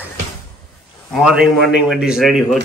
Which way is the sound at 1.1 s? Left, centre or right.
Centre.